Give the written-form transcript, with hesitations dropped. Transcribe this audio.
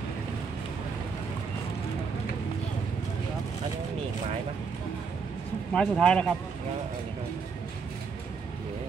อันนี้มีอีกไม้ปะ ไม้สุดท้ายแล้วครับ แล้วอันนี้ก็ หรือ